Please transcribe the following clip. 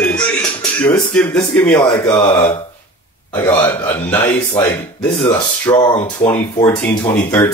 Yo, this give me like a nice, like, this is a strong 2014, 2013.